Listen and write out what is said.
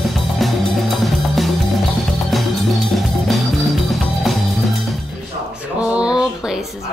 This whole place is